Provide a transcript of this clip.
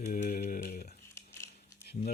Şunlar.